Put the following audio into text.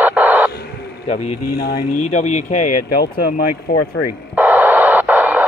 WD9EWK at Delta Mike 43.